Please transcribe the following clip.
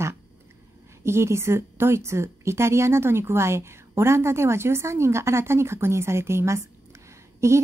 イギリス、ドイツ、イタリアなどに加え、オランダでは13人が新たに確認されています。イギリ